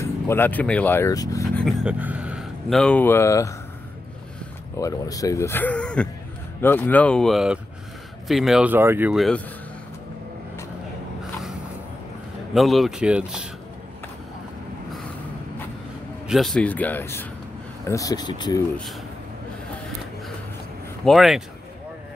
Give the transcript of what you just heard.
Well, not too many liars. No, oh, I don't want to say this. No females to argue with. No little kids. Just these guys. And this 62 is... Morning.